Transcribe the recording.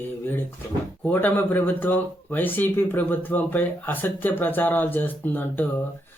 వేడెక్కుతున్నాయి. కూటమి ప్రభుత్వం వైసీపీ ప్రభుత్వంపై అసత్య ప్రచారాలు చేస్తుందంటూ.